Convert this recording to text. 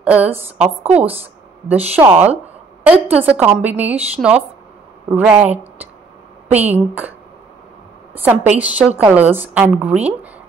Is, of course, the shawl. It is a combination of red, pink, some pastel colors and green.